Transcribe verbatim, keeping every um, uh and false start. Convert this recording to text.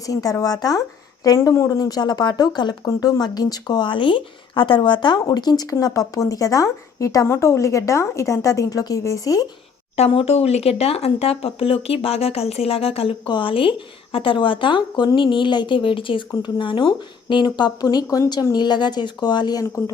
వేసిన తర్వాత రెండు మూడు నిమిషాల పాటు కలుపుకుంటూ మగ్గించుకోవాలి. ఆ తర్వాత ఉడికించుకున్న పప్పు ఉంది కదా, ఈ టమోటో ఉల్లిగడ్డ ఇదంతా దీంట్లోకి వేసి టమోటో ఉల్లిగడ్డ అంతా పప్పులోకి బాగా కలిసేలాగా కలుపుకోవాలి. ఆ తర్వాత కొన్ని నీళ్ళు అయితే వేడి చేసుకుంటున్నాను. నేను పప్పుని కొంచెం నీళ్ళగా చేసుకోవాలి అనుకుంటున్నాను.